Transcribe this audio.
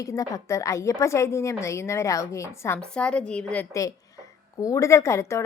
ഭക്തർ അയ്യപ്പ ചൈതന്യം നെയ്യുന്നവരാവുകയും സംസാര ജീവിതത്തെ കൂടുതൽ കരുത്തോടെ.